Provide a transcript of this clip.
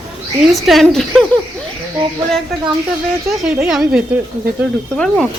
Instant ওপরে একটা গামছা পেয়েছে, সেটাই আমি ভেতরে ভেতরে ঢুকতে পারবো?